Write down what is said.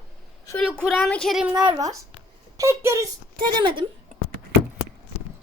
Şöyle Kur'an-ı Kerimler var. Pek gösteremedim.